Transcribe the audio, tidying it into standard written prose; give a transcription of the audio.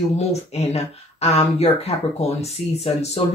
You move in your Capricorn season. So.